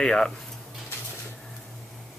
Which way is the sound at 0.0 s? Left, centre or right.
Centre.